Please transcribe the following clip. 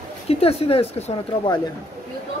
Que tecido é esse que a senhora trabalha?